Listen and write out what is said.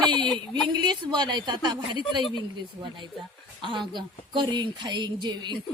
English बोलायचा आता भारीतला English बोलायचा. करिंग खाईंग जेविंग.